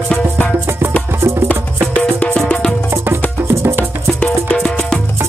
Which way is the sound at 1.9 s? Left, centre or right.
Centre.